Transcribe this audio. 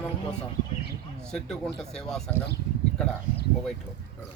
కోసం శెట్టిగుంట సేవా సంఘం ఇక్కడ కువైట్లో.